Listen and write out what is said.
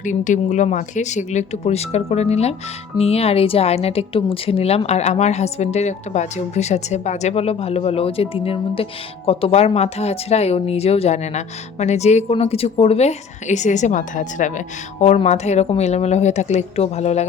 Cream টিমগুলো মাখে, সেগুলো একটু পরিষ্কার করে নিলাম। নিয়ে আর এই যে আয়নাটা একটু মুছে নিলাম। আর আমার হাজব্যান্ডের একটা বাজে অভ্যেস আছে, বাজে বলো ভালো বলো, ও যে দিনের মধ্যে কতবার মাথা আঁচড়ায় ও নিজেও জানে না। মানে যে কোনো কিছু করবে এসে এসে মাথা আঁচড়াবে। ওর মাথা এরকম এলোমেলো হয়ে থাকলে একটুও ভালো লাগে।